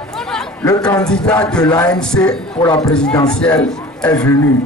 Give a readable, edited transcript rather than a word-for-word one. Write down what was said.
Le candidat de l'ANC pour la présidentielle est venu.